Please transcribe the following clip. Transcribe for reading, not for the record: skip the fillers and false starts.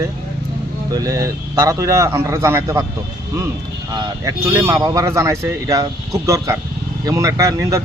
তাহলে তারা তো এটা আমরা জানাইতে পারতো। আর অ্যাকচুয়ালি মা বাবারা জানাইছে, এটা খুব দরকার। এমন একটা নিন্দা।